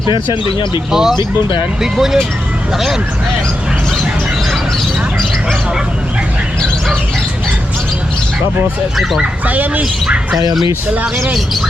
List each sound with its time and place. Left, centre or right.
0.9 s speech: centre
9.5 s speech: right